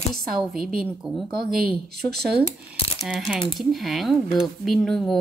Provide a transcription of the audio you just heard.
Phía sau vỉ pin cũng có ghi xuất xứ, hàng chính hãng được pin nuôi nguồn.